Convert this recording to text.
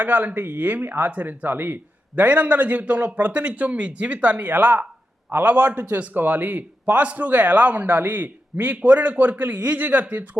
జరగాలంటే ఏమి ఆచరించాలి? దైనందిన జీవితంలో ప్రతినిత్యం మీ జీవితాన్ని ఎలా అలవాటు చేసుకోవాలి? పాజిటివ్గా ఎలా ఉండాలి? మీ కోరిన కోరికలు ఈజీగా తీర్చుకో.